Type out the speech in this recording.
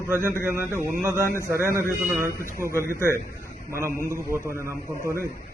ప్రజెంట్గా ఏంటంటే ఉన్నదాన్ని సరైన రీతిలో నడిపించుకోగలిగితే మనం ముందుకు పోతామనే నమ్మకంతో.